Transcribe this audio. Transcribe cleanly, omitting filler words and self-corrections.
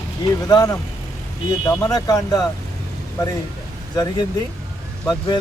ఈ విధానం, ఈ దమనకాండ మరి జరిగింది. బద్వేల్.